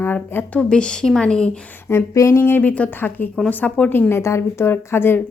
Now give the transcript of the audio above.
আর এত বেশি মানে পেনিংয়ের ভিতর থাকি, কোনো সাপোর্টিং নাই, তার ভিতর কাজের।